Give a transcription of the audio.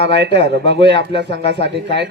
Writer बघूया आपल्या संघासाठी काय.